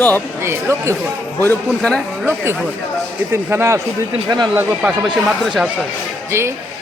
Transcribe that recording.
জি, লক্ষ্মীপুর। ভৈরব কোনখানে? লক্ষ্মীপুর। ইতিমখানা, শুধু ইতিমখানা লাগবে, পাশাপাশি মাদ্রাসা আছে? জি।